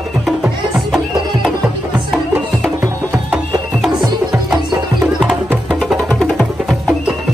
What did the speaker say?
Décimo Bandeira Norte Passados. Assim que.